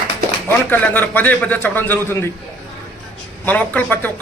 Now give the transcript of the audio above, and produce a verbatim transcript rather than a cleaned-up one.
పవన్ కళ్యాణ్ గారు పదే పదే చెప్పడం జరుగుతుంది. మన ఒక్కరు ప్రతి ఒక్క.